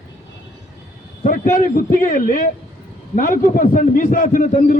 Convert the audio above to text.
ಸರ್ಕಾರಿ ಗುತ್ತಿಗೆಯಲ್ಲಿ 4% ಮೀಸಲಾತಿಯನ್ನು ತಂದಿರುವ.